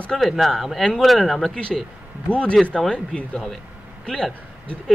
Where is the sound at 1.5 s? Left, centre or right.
Centre.